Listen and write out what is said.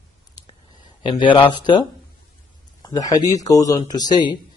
And thereafter, the hadith goes on to say